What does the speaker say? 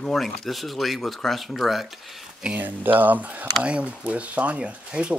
Good morning. This is Lee with Craftsman Direct, and I am with Sonia.